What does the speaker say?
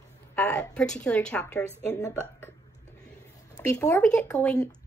particular chapters in the book. Before we get going